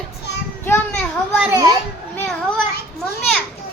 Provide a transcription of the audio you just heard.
જો મેં હવારે મમ્મી.